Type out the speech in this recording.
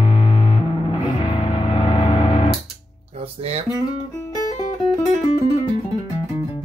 That's the amp.